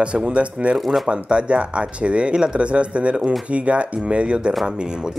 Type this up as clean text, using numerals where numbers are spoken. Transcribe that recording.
La segunda es tener una pantalla HD y la tercera es tener 1,5 GB de RAM mínimo.